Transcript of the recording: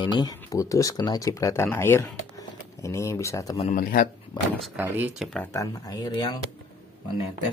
Ini putus kena cipratan air. Ini bisa teman-teman lihat banyak sekali cipratan air yang menetes.